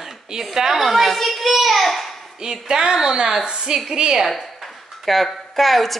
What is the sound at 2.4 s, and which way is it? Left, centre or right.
A woman's voice, right.